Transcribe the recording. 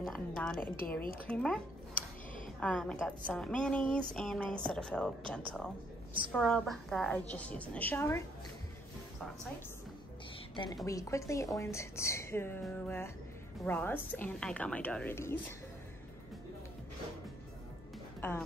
Non-dairy creamer. I got some mayonnaise and my Cetaphil Gentle Scrub that I just use in the shower. Cloth wipes. Then we quickly went to Ross and I got my daughter these.